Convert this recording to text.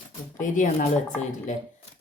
ഉപ്പേരി എന്നാൾ വെച്ചിട്ടില്ലേ?